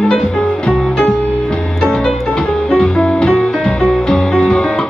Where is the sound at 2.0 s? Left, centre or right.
Centre.